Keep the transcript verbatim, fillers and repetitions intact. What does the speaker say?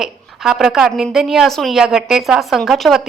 हा प्रकार निंदनीय असून या घटनेचा संघाच्या वतीने.